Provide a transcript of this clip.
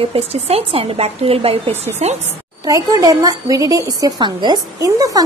Biopesticides and bacterial biopesticides. Trichoderma viride is a fungus. In the